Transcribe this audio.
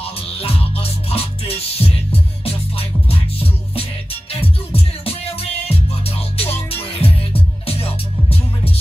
Allow us pop this shit, just like Black Shoe Fit. If you can't wear it, but don't fuck with it. Yo, too many.